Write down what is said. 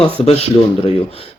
Себе шльондрою.